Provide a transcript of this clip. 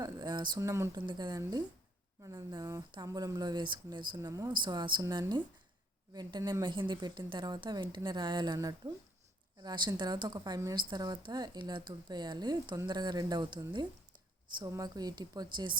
సున్నం ఉంటుంది కదండి, మనం తాంబూలంలో వేసుకునే సున్నము. సో ఆ సున్నాన్ని వెంటనే మెహందీ పెట్టిన తర్వాత వెంటనే రాయాలన్నట్టు. రాసిన తర్వాత ఒక 5 మినిట్స్ తర్వాత ఇలా తుడిపేయాలి, తొందరగా రెడ్ అవుతుంది. సో మాకు ఈ టిప్ వచ్చేసి.